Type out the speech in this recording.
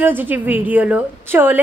ఈరోజు వీడియోలో చోలే.